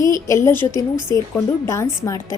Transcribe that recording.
ಎಲ್ಲರ ಜೊತೆನೂ ಸೇರ್ಕೊಂಡು ಡಾನ್ಸ್ ಮಾಡ್ತಾರೆ.